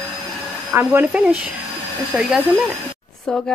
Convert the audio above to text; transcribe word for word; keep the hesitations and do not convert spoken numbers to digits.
I'm going to finish and show you guys in a minute. So guys,